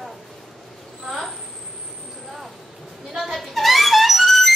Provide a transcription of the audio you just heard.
啊？不知道。你那台笔记本。